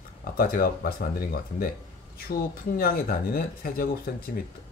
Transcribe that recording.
아까 제가 말씀 안 드린 것 같은데 Q 풍량의 단위는 세제곱 센티미터.